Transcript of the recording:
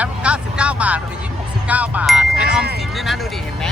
99 บาทไปยิ้ม69 บาท เป็นออมสินด้วยนะดูดิเห็นไหม